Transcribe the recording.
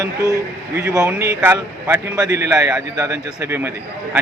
परंतु विजूभाऊंनी काल पाठिंबा दिलेला आहे अजितदादांच्या सभेमध्ये.